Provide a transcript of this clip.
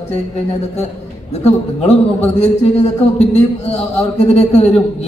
കഴിഞ്ഞാൽ ഇതൊക്കെ നിങ്ങളും പ്രതികരിച്ചു കഴിഞ്ഞാൽ ഇതൊക്കെ പിന്നെയും അവർക്കെതിരെയൊക്കെ വരും.